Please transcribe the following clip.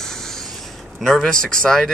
Nervous, excited.